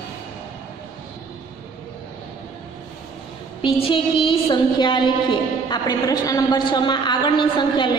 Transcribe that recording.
પીછે કી સંખ્યા લીખીએ. આપણે પ્રશ્ન નંબર 6માં આગળની સંખ્યા.